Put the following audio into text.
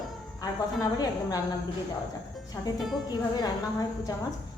আর কথা না বাড়িয়ে একদম রান্নার দিকে যাওয়া যাক। সাথে থেকেও কীভাবে রান্না হয় কুচা মাছ।